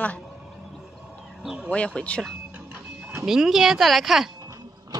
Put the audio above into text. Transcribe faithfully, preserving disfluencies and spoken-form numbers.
了，我也回去了，明天再来看。